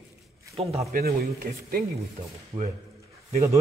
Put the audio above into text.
똥 다 빼내고 이거 계속 땡기고 있다고. 왜? 내가 너.